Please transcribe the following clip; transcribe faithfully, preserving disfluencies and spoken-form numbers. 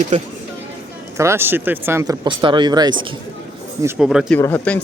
Йти. Краще йти в центр по Староєврейській, ніж по Братів Рогатинській.